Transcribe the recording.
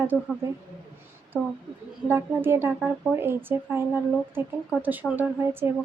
হবে। তো ঢাকনা দিয়ে ঢাকার পর এই যে ফাইনাল লুক দেখেন কত সুন্দর হয়েছে এবং।